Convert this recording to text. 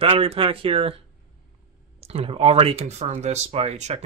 Battery pack here. And I've already confirmed this by checking